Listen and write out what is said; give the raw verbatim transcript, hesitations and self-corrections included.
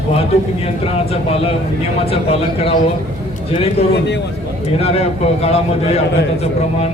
वाहतूक नियंत्रणाचं पालन, नियमाचं पालन करावं, जेणेकरून येणाऱ्या प- काळामध्ये अपघाताचं प्रमाण.